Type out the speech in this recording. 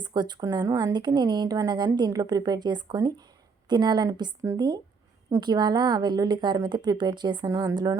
తీసుకొచ్చుకున్నాను. అందుకే నేను ఏంటివన్నా కానీ దీంట్లో ప్రిపేర్ చేసుకొని తినాలనిపిస్తుంది. ఇంక ఇవాళ వెల్లుల్లి కారం అయితే ప్రిపేర్ చేశాను. అందులోనూ.